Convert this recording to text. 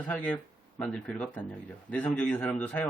살게 만들 필요가 없다는 얘기죠. 내성적인 사람도 사회.